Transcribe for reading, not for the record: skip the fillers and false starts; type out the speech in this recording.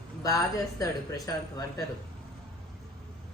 బాగా చేస్తాడు ప్రశాంత్ వంటలు.